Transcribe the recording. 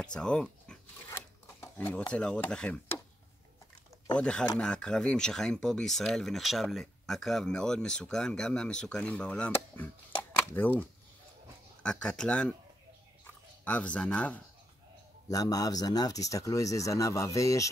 הצהוב. אני רוצה להראות לכם עוד אחד מהעקרבים שחיים פה בישראל ונחשב לעקרב מאוד מסוכן, גם מהמסוכנים בעולם, והוא הקטלן אב זנב. למה אב זנב? תסתכלו איזה זנב עבה יש.